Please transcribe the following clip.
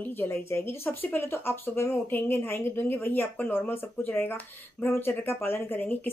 जलाई जाएगी। तो सबसे पहले तो आप सुबह में उठेंगे, नहाएंगे धोएंगे, वही आपका नॉर्मल सब कुछ रहेगा, ब्रह्मचर्य का पालन करेंगे।